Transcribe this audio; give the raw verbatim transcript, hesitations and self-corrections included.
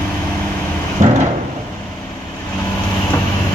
(no speech)